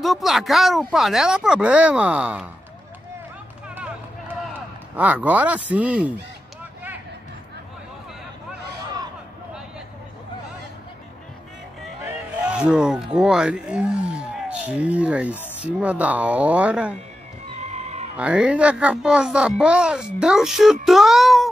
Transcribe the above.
Do placar, o Panela Problema. Agora sim. Jogou ali. Tira em cima da hora. Ainda com a posse da bola, deu chutão.